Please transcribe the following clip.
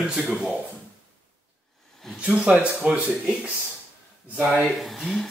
Münze geworfen. Die Zufallsgröße x sei die